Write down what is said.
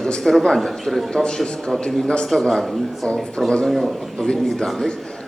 Sterowania, który to wszystko tymi nastawami po wprowadzeniu odpowiednich danych.